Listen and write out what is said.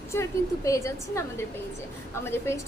Picture কিন্তু পেয়ে যাচ্ছেন আমাদের পেজে। আমাদের পেজ।